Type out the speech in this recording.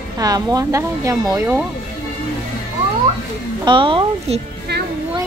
À, mua đó cho muội uống. Ố gì? Không.